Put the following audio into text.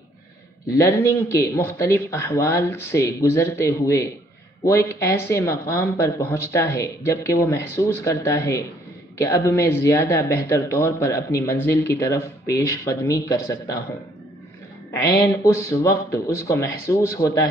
Learning के मुख्तलिफ़ अहवाल से गुज़रते हुए वो एक ऐसे मकाम पर पहुंचता है जबकि वो महसूस करता है कि अब मैं ज़्यादा बेहतर तौर पर अपनी मंजिल की तरफ पेश कदमी कर सकता हूँ। ऐन उस वक्त उसको महसूस होता।